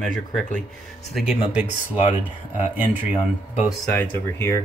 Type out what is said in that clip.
Measure correctly. So they gave them a big slotted entry on both sides over here.